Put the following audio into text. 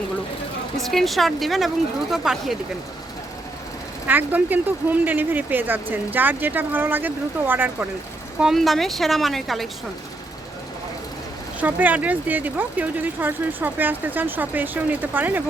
Screenshot দিবেন এবং দ্রুত পাঠিয়ে দিবেন। একদম কিন্তু হোম ডেলিভারি পেয়ে যাচ্ছেন। যার যেটা ভালো লাগে দ্রুত অর্ডার করেন। কম দামে সেরা মানের কালেকশন। শপের অ্যাড্রেস দিয়ে দিব, কেউ যদি সরাসরি শপে আসতে চান শপে এসেও নিতে পারেন এবং।